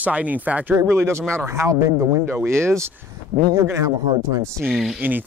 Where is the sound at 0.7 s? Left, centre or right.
Right.